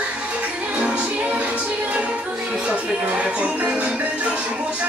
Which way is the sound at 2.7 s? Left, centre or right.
Right.